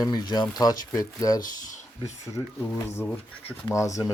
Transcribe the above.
Demeyeceğim, touchpad'ler, bir sürü ıvır zıvır küçük malzeme.